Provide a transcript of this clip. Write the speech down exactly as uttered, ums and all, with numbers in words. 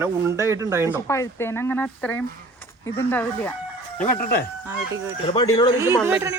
ഉണ്ടായിട്ടുണ്ടായിണ്ടോ? പഴുത്തേന് അങ്ങനെ അത്രയും ഇതുണ്ടാവില്ല. ഞാൻ വെട്ടട്ടെ? ആ, വെട്ടിക്ക് വെട്ടി. ചിലപ്പോ അടിയിലുള്ള മണ്ണ്.